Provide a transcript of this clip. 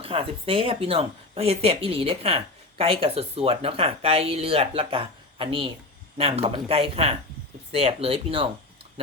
ค่ะแซ่บๆพี่น้องเราเฮ็ดแซ่บอีหลีเด้อค่ะ ไก่กับสดๆเนาะค่ะ ไก่เลือดแล้วก็อันนี้น้ำข้าวมันไก่ค่ะแซ่บๆเลยพี่น้อง